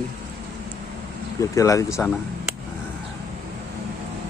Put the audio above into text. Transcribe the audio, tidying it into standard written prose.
Biar dia lari ke sana. Nah.